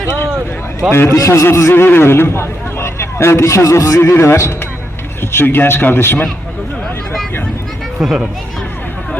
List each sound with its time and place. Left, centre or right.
0.9 s a man's voice: left
1.1 s a man's voice: left
7.9 s speech: centre